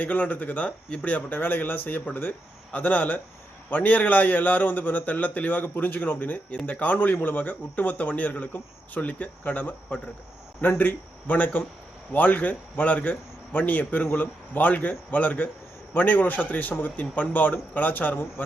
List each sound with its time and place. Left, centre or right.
0.0 s a man's voice: left
1.3 s a man's voice: left